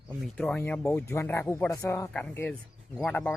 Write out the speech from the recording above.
મિત્રો, અહીંયા બહુ ધ્યાન રાખવું પડે છે, કારણ કે ગોંડા.